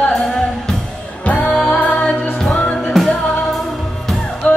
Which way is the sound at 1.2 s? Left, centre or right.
Left.